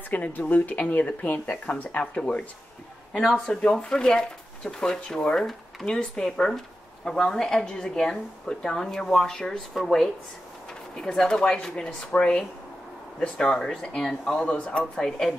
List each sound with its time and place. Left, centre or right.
0.1 s speech: left
3.1 s speech: centre
15.0 s speech: centre